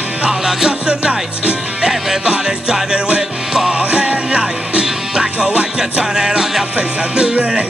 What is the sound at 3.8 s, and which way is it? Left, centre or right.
Music, right.